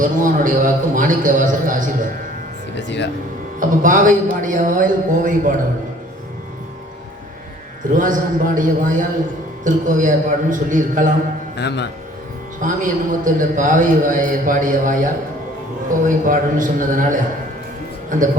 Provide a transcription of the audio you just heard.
பெருமானுடைய வாக்கு மாணிக்க வாசகருக்கு ஆசீர்வாதம். சிவ சிவா. அப்போ பாவை பாடிய வாயில் கோவை பாடணும். திருவாசகம் பாடிய வாயால் திருக்கோவையார் பாடணும்னு சொல்லியிருக்கலாம். ஆமாம். சுவாமி என்னமோ தெரியல, பாவை பாடிய வாயால் கோவை பாடுன்னு சொன்னதுனால அந்த.